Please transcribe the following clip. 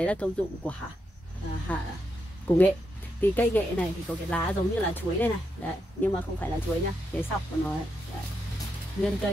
Đấy là công dụng của củ nghệ. Thì cây nghệ này thì có cái lá giống như là chuối đây này. Đấy, nhưng mà không phải là chuối nha, cái sọc của nó đấy. Nguyên cây.